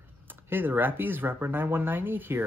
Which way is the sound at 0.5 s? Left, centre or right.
Right.